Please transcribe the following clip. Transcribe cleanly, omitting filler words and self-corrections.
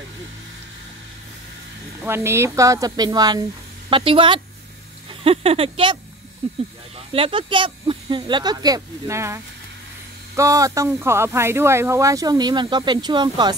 วันนี้ก็จะเป็นวันปฏิวัติ เก็บ แล้วก็เก็บ แล้วก็เก็บนะคะ ก็ต้องขออภัยด้วย เพราะว่าช่วงนี้มันก็เป็นช่วงก่อ